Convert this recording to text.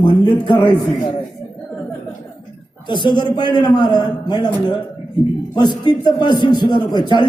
म्हणलेत करायचे. तसं जर पाहिलं ना महाराज, महिला मंडळ 35 तर पासिंग सुद्धा नको, 40.